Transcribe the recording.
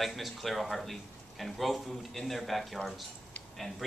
Like Miss Clara Hartley can grow food in their backyards and bring.